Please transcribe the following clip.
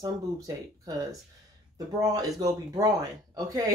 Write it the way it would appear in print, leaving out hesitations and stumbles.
Some boob tape, because the bra is gonna be braing, okay?